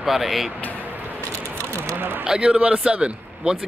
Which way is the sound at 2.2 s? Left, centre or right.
Centre.